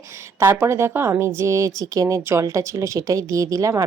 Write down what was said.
তারপরে দেখো আমি যে চিকেনের জলটা ছিল সেটাই দিয়ে দিলাম। আর